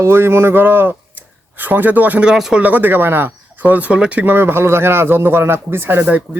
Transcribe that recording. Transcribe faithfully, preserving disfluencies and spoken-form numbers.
ওই মনে করো সংসার তো অশান্তি করার শরীরটাকেও দেখা পায় না, শরীর শরীরটা ঠিকভাবে ভালো রাখে না, যত্ন করে না, কুটি ছাইড়ে দেয়, কুটি।